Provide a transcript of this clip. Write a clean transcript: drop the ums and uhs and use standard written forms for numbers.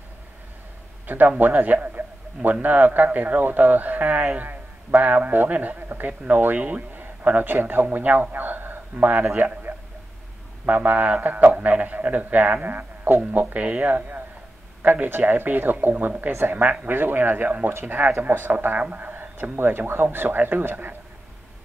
Chúng ta muốn là gì ạ? Muốn các cái router 2, 3, 4 này này nó kết nối và nó truyền thông với nhau mà là gì ạ? Mà các cổng này này nó được gán cùng một cái các địa chỉ IP thuộc cùng một cái dải mạng, ví dụ như là gì ạ? 192.168.10.0/24 chẳng hạn.